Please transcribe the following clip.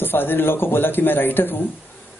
तो father in law को बोला कि मैं राइटर हूँ।